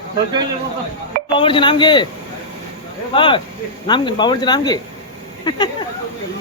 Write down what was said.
বাবুর্চির নাম কি? হ্যাঁ, নাম কি? বাবুর্চির নাম কি?